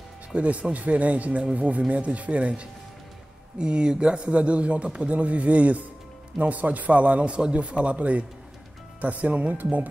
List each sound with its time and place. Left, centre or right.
0.3 s a man's voice: right